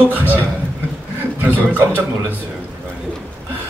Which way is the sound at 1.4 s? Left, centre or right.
Right.